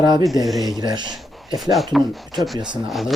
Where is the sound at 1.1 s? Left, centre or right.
Centre.